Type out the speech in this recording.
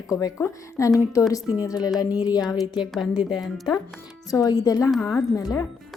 ಇಟ್ಕೋಬೇಕು. ನಾನು ನಿಮಗೆ ತೋರಿಸ್ತೀನಿ ಅದರಲ್ಲೆಲ್ಲ ನೀರು ಯಾವ ರೀತಿಯಾಗಿ ಬಂದಿದೆ ಅಂತ. ಸೊ ಇದೆಲ್ಲ ಆದಮೇಲೆ.